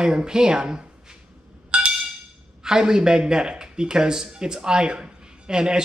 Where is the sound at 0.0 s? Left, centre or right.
Right.